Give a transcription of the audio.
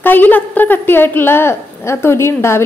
കയ്യിൽ അത്ര കട്ടിയായിട്ടുള്ള തൊലി ഉണ്ടാവില്ല.